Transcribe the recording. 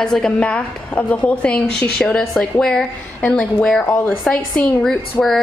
As like a map of the whole thing. She showed us like where and like where all the sightseeing routes were.